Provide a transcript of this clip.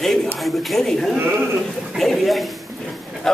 Maybe I'm kidding, huh? Maybe.